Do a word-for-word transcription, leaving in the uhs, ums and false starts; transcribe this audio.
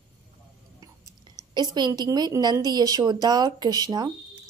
इस पेंटिंग में नंद, यशोदा और कृष्णा।